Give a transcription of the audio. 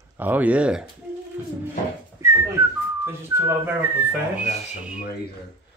Oh yeah. This is to our American fans. Oh, that's amazing.